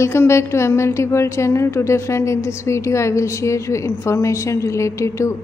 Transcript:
Welcome back to MLT World channel. Today friend, in this video I will share you information related to